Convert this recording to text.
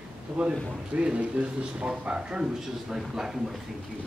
तपाईँले भन्नुभयो, like, there's this thought pattern which is like black and white thinking.